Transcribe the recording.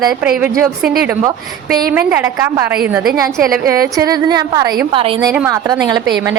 അതായത് പ്രൈവറ്റ് ജോബ്സിന്റെ ഇടുമ്പോൾ പേയ്മെൻറ്റ് അടക്കാൻ പറയുന്നത് ഞാൻ ചിലതിന് ഞാൻ പറയുന്നതിന് മാത്രം നിങ്ങൾ പേയ്മെൻറ്റ്.